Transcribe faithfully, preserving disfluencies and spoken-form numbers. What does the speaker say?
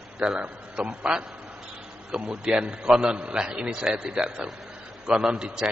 Dalam tempat, kemudian konon lah, ini saya tidak tahu, konon.